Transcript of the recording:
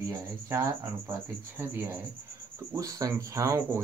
दिया है, 4:6 दिया है, तो उस संख्याओं को।